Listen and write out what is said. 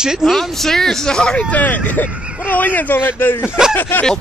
Shitting me? I'm serious, it's a heart attack. Put a lens on that dude.